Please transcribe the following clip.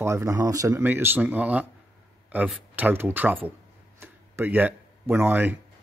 5.5 centimeters, something like that, of total travel. But yet, when I